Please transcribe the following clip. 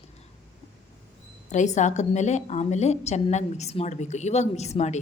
Rice ಹಾಕಿದ್ಮೇಲೆ ಆಮೇಲೆ ಚೆನ್ನಾಗಿ ಮಿಕ್ಸ್ ಮಾಡಬೇಕು. ಇವಾಗ ಮಿಕ್ಸ್ ಮಾಡಿ.